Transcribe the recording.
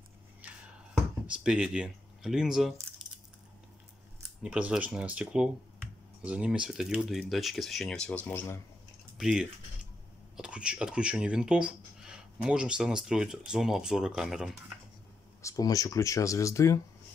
Спереди линза, непрозрачное стекло, за ними светодиоды и датчики освещения всевозможные. При откручивании винтов можем всегда настроить зону обзора камеры. С помощью ключа звезды.